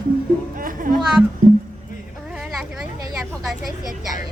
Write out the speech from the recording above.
เพราะว่า เออหลายสิว่าที่ไหนยานพ่อการใช้เสียใจ